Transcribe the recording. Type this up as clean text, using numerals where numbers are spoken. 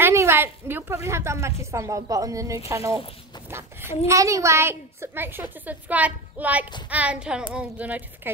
Anyway, you'll probably have done Maxie's Fun World, but on the new channel. Anyway, so make sure to subscribe, like, and turn on all the notifications.